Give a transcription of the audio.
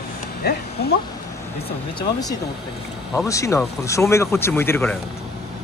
え、ほんま？いつもめっちゃ眩しいと思ってたけど。眩しいのはこの照明がこっち向いてるからやろ。